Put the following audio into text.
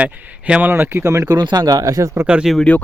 हे आम्हाला नक्की कमेंट करून सांगा. अशाच प्रकारचे व्हिडिओ.